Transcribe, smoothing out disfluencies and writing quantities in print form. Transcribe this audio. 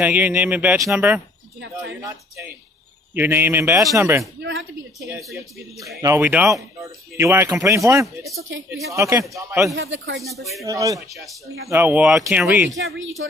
Can I get your name and badge number? Did you have time? No, you're not detained. Your name and badge number. You don't have to be detained for you to be detained. No, we don't. You want a complaint form? It's okay. Okay. We have the card number. Across my chest, sir. Oh, well, I can't read. We can't read. You told